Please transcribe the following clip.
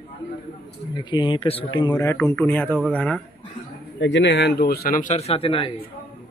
देखिए यहीं पे शूटिंग हो रहा है टुनटुन यादव का गाना। एक जने हैं दोस्त सनम सर साथे ना है।